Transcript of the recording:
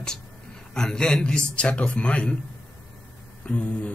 And then this chart of mine,